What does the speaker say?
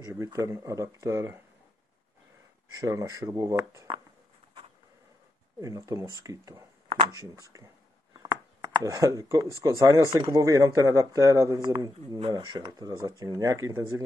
Že by ten adaptér šel našrobovat i na to Mosquito, ten čínský. Sháněl jsem kovový jenom ten adaptér a ten jsem nenašel, teda zatím nějak intenzivně.